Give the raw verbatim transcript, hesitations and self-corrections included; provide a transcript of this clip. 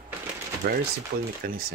Very simple mechanism.